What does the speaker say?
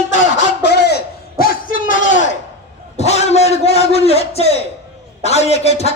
তার হাত ধরে পশ্চিমবাংলায় ধর্মের গোলাগুলি হচ্ছে, তাই একে।